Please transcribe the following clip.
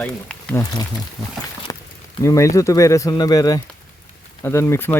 Lime. ಹಾಂ ಹಾಂ ಹಾಂ ಹಾಂ ನೀವು ಮೈಲ್ತುತ್ತು ಬೇರೆ, ಸುಣ್ಣ ಬೇರೆ, ಅದನ್ನು ಮಿಕ್ಸ್ ಮಾಡಿ.